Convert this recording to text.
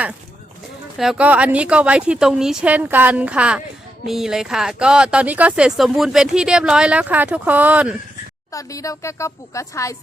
แล้วก็อันนี้ก็ไว้ที่ตรงนี้เช่นกันค่ะ นี่เลยค่ะ ก็ตอนนี้ก็เสร็จสมบูรณ์เป็นที่เรียบร้อยแล้วค่ะทุกคน ตอนนี้น้องแก้วก็ปลูกกระชาย